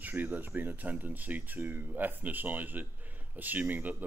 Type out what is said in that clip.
There's been a tendency to ethnicize it, assuming that the